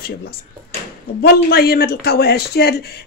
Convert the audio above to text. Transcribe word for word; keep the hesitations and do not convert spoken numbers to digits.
شي بلاصة، والله ما تلقاوها. شتي هاد.